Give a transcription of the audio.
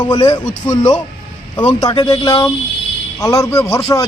বলে উৎফুল্ল এবং তাকে দেখলাম আল্লাহর উপরে ভরসা।